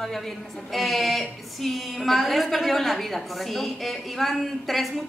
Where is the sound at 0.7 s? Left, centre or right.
Centre.